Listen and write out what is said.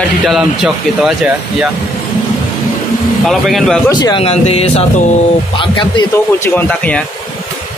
Di dalam jok gitu aja ya. Kalau pengen bagus ya ganti satu paket itu kunci kontaknya.